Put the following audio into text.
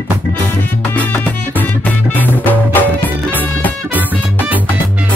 (no speech)